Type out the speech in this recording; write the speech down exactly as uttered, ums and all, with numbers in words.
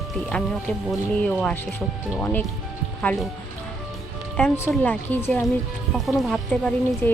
আমি ওকে বললেই ও আসে, সত্যি অনেক ভালো। I am so lucky যে আমি কখনো ভাবতে পারিনি যে।